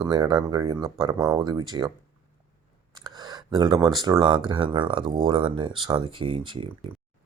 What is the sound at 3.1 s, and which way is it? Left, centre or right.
Speech, centre.